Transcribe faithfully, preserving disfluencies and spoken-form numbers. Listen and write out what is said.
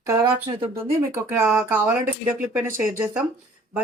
Colour option అయితే ఉంటుంది. మీకు ఒక కావాలంటే వీడియో క్లిప్ అయినా షేర్ చేస్తాం.